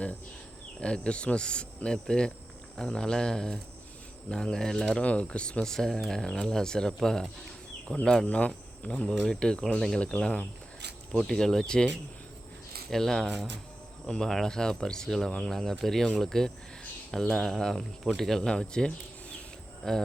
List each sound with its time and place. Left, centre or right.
0.8 s speech: centre
5.6 s speech: centre
8.3 s speech: left
12.9 s speech: centre
18.4 s speech: centre